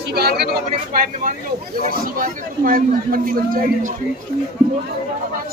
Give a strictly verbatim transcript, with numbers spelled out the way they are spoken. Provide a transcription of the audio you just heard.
बांध के तुम अपने में पाइप में बांध लो, रस्सी बांध के पाइप पट्टी बच जाएगी।